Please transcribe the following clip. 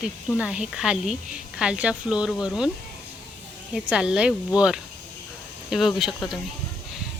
तिथून आहे खाली, खालच्या फ्लोअरवरून हे चाललंय वर. हे बघू शकता तुम्ही.